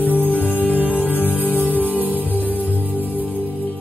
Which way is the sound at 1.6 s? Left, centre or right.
Right.